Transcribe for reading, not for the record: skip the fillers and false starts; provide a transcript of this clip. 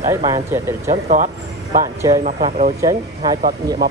អីបានជាអតិថិជនគាត់បាទអញ្ជើញមកផ្លាស់ប្ដូរចេញហើយគាត់ងាកមក។